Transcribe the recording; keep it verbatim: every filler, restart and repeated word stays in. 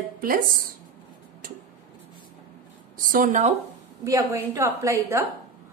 Plus two. So now we are going to apply the